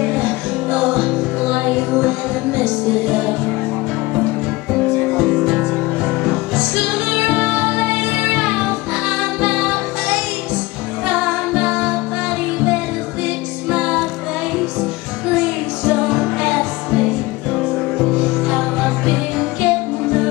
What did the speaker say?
Oh, why you wanna mess it up? Sooner or later I'll find my place, find my body, better fix my face. Please don't ask me how I've been getting.